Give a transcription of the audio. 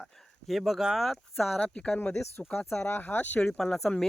हे बघा, चारा पिकांमध्ये सुका चारा हा शेळीपालनाचा मेन.